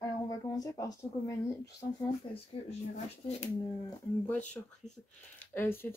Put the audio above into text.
Alors on va commencer par Stokomani, tout simplement parce que j'ai racheté une boîte surprise. C'était